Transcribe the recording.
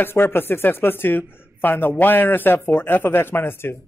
X squared plus 6x plus 2. Find the y-intercept for f of x minus 2.